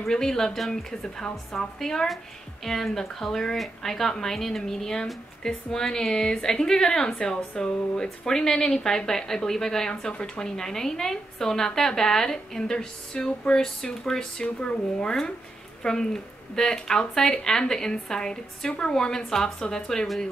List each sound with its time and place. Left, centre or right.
0.1 s speech: centre